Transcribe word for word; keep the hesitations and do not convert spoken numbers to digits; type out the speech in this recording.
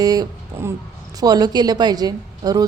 Follow केलं पाहिजे रोज.